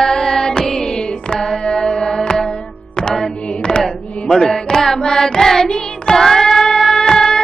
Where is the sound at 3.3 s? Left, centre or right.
Left.